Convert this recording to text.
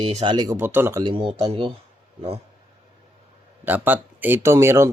Isali ko po to, nakalimutan ko, no? Dapat ito meron.